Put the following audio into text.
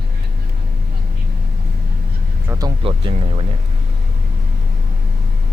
เราต้องปลดยังไงวะเนี่ย